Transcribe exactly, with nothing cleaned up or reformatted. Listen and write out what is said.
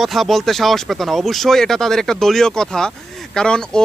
কথা বলতে সাহস পেত না। অবশ্যই এটা তাদের একটা দলীয় কথা, কারণ ও।